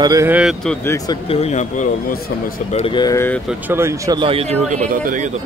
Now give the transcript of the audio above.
अरे है तो देख सकते हो यहाँ पर ऑलमोस्ट हम लोग सब बैठ गए हैं। तो चलो इंशाल्लाह आगे जो होगा बताते रहेंगे। तब।